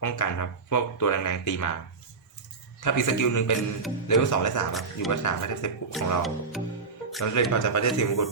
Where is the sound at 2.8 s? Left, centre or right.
Left.